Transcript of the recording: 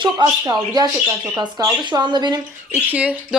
Çok az kaldı. Gerçekten çok az kaldı. Şu anda benim 2,